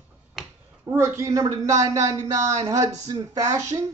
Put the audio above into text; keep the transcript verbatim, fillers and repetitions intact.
Rookie number to nine ninety-nine, Hudson Fasching.